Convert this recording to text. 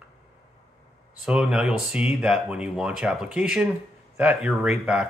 So now you'll see that when you launch application, that you're right back